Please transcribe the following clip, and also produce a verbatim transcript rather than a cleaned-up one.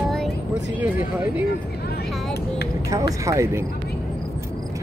What's he doing? Is he hiding? Hiding. The cow's hiding.